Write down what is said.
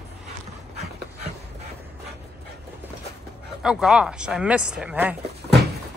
Oh gosh, I missed it, May.